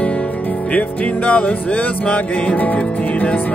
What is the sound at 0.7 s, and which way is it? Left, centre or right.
Music, left.